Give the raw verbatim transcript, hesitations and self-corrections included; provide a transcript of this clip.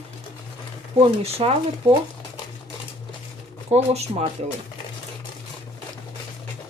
Помішали, поколошматили.